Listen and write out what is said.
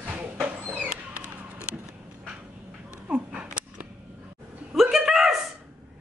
Look at this!